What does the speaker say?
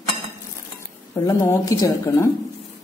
വെള്ളം നോക്കി ചേർക്കണം.